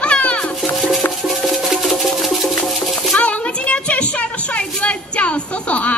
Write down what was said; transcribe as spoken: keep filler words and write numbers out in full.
好，好，我们今天最帅的帅哥叫搜搜啊。